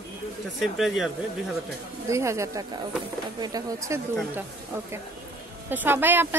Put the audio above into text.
এটা সেম প্রাইসই আসবে 2000 টাকা। 2000 টাকা, ওকে। তারপর এটা হচ্ছে দুলটা, ওকে। তো সবাই আপনার।